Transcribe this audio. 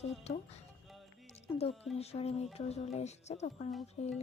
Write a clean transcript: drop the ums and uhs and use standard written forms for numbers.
এই তো দক্ষিণেশ্বরে মেট্রো চলে এসেছে, তো ওখানে উঠে।